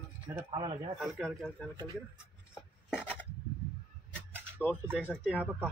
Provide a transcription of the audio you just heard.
नहीं तो फाड़ा लग जाए। हल्के हल्के हल्के हल्के हल्के ना। दोस्तों देख सकते हैं यहाँ पर।